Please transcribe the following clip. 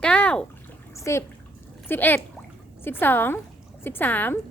9 10 11 12 13